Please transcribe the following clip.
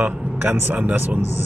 ganz anders und